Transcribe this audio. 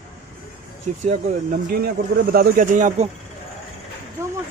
Chips या नमकीन या कुरकुरे बता दो क्या चाहिए आपको। जो।